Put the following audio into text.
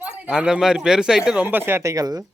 அந்த மாதிரி பெருசாயிட்டு ரொம்ப சேட்டைகள்.